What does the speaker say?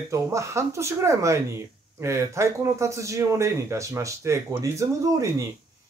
まあ、半年ぐらい前に、太鼓の達人を例に出しまして、こうリズム通りに